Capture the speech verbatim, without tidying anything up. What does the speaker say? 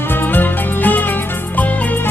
(no speech)